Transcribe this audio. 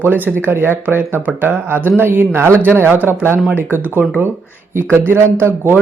Police ಅಧಿಕಾರಿ ಯಾಕೆ ಪ್ರಯತ್ನ ಪಟ್ಟ, ಅದನ್ನ ಈ ನಾಲ್ಕು ಜನ ಯಾವ ಥರ ಪ್ಲಾನ್ ಮಾಡಿ ಕದ್ದುಕೊಂಡ್ರು, ಈ ಕದ್ದಿರೋಂಥ ಗೋಲ್ಡ್.